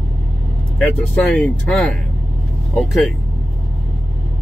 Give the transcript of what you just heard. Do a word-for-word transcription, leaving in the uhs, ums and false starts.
At the same time, okay.